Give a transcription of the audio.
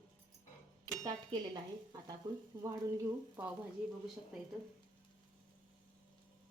ताट केलेलं आहे. आता आपण वाढून घेऊ पावभाजी. बघू शकता इथं.